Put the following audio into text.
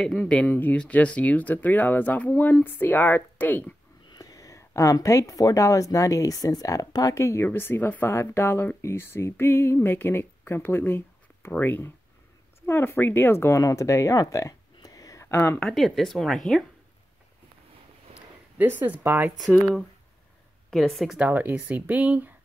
Then you just use the $3 off one CRT. Paid $4.98 out of pocket. You'll receive a $5 ECB, making it completely free. There's a lot of free deals going on today, aren't they? I did this one right here. This is buy two, get a $6 ECB.